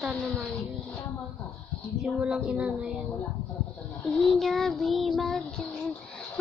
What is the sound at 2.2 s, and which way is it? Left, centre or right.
Speech, centre.